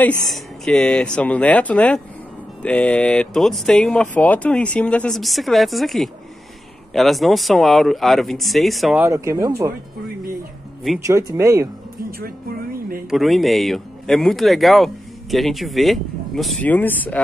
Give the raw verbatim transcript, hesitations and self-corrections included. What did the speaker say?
Nós, que somos neto, né? É, todos têm uma foto em cima dessas bicicletas aqui. Elas não são aro, aro vinte e seis, são aro o que mesmo, vinte e oito por um e meio. vinte e oito e meio? vinte e oito por um e meio. Por um e meio. É muito legal que a gente vê nos filmes.